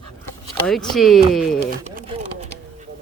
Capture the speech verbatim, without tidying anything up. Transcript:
옳지.